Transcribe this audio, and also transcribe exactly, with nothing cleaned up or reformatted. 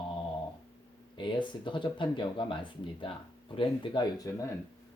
어, 에이에스도 허접한 경우가 많습니다. 브랜드가 요즘은.